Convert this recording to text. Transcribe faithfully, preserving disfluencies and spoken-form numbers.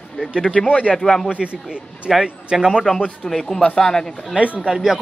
Kitu kimoja tu ambapo sisi changamoto ambayo sisi tunaikumba sana, nahisi nikaribia.